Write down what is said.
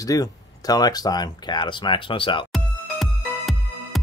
Do. Till next time, Catus Maximus out.